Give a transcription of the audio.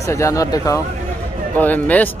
जानवर दिखाओ कोई मिस।